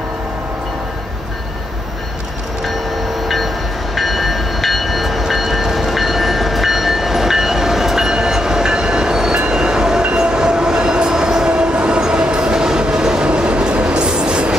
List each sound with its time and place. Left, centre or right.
3.9 s train: centre; by 14.5 s right